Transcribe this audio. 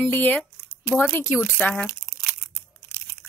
है, बहुत ही क्यूट सा है।